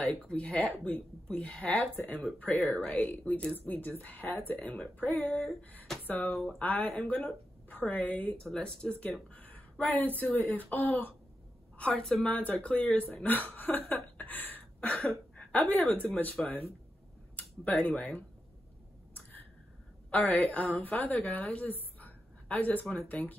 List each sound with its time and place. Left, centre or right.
0.0 s speech: centre
8.5 s speech: centre
9.0 s speech: left
11.9 s speech: centre
12.3 s speech: left
16.4 s speech: centre
17.4 s speech: left
20.1 s a woman's voice: left